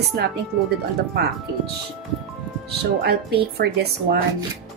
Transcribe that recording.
It's not included on the package. So I'll pay for this one.